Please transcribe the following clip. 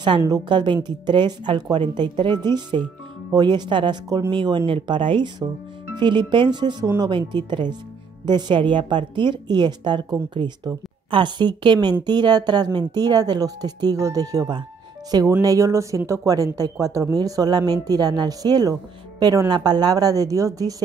San Lucas 23 al 43 dice: Hoy estarás conmigo en el paraíso. Filipenses 1:23. Desearía partir y estar con Cristo. Así que mentira tras mentira de los testigos de Jehová. Según ellos, los 144,000 solamente irán al cielo, pero en la palabra de Dios dice